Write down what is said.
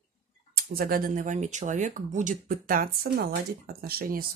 Загаданный вами человек будет пытаться наладить отношения с